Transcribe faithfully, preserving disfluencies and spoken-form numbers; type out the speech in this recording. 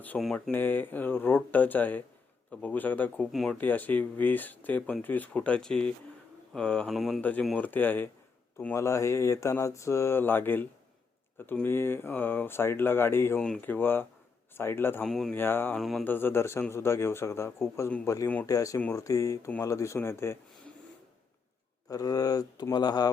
Somatane road touch आहे. तर बघू शकता, खूप मोठी अशी वीस ते पंचवीस फुटाची हनुमंताची मूर्ती आहे. तुम्हाला हे येतानाच लागेल, तर तुम्ही साईडला गाडी घेऊन किंवा साईडला थांबून ह्या हनुमंताचं दर्शनसुद्धा घेऊ शकता. खूपच भली मोठी अशी मूर्ती तुम्हाला दिसून येते. तर तुम्हाला हा.